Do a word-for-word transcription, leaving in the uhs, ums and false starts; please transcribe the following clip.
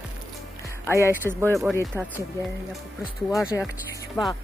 A ja jeszcze z moją orientacją, nie? Ja po prostu łażę jak ćma.